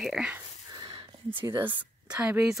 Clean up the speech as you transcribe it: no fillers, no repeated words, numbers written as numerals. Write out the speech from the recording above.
Here, you can see this Thai basil.